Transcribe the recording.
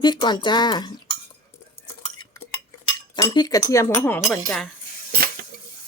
พริกก่อนจ้า ตำพริกกระเทียมหัวหอมก่อนจ้า